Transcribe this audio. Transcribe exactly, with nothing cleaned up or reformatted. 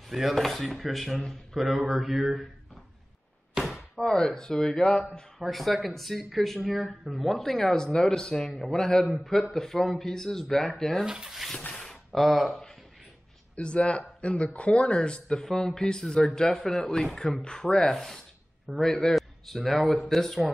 The other seat cushion put over here. All right, so we got our second seat cushion here. And one thing I was noticing, I went ahead and put the foam pieces back in, uh, is that in the corners, the foam pieces are definitely compressed from right there. So now with this one,